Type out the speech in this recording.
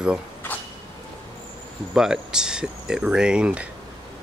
But it rained.